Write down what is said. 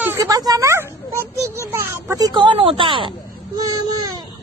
किसके पास जाना? पति के पास। पति कौन होता है? मामा।